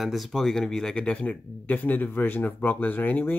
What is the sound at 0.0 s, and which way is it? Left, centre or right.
Speech, centre.